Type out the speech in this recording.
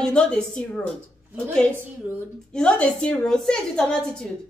You no dey see road. You no dey see road. You no dey see road. Say it with an attitude.